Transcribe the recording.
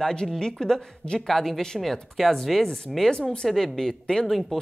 Líquida de cada investimento, porque às vezes, mesmo um CDB tendo imposto